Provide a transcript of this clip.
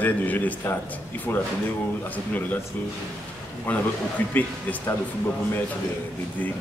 De jeu des stades. Il faut rappeler à ceux qui nous regardent qu'on avait occupé des stades de football pour mettre des